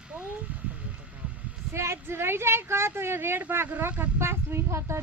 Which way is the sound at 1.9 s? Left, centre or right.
Right.